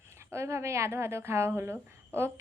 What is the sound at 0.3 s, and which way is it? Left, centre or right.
Speech, right.